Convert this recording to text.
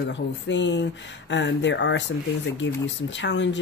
The whole thing. There are some things that give you some challenges.